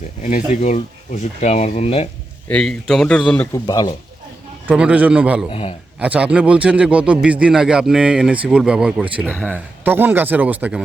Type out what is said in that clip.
NAC gold ওষুধটা আমার জন্য, এই টমেটোর জন্য খুব ভালো। টমেটোর জন্য ভালো। হ্যাঁ। আচ্ছা, আপনি বলছেন যে গত 20 দিন আগে আপনি এনএসি গোল্ড ব্যবহার করেছিলেন। হ্যাঁ। তখন গাছের অবস্থা কেমন?